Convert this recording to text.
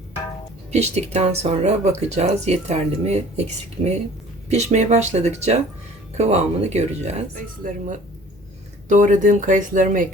Piştikten sonra bakacağız yeterli mi, eksik mi? Pişmeye başladıkça kıvamını göreceğiz. Kayısılarımı, doğradığım kayısılarımı.